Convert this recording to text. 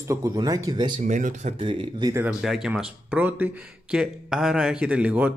Το κουδουνάκι δεν σημαίνει ότι θα δείτε τα βιντεάκια μας πρώτοι και άρα έχετε λιγότερο.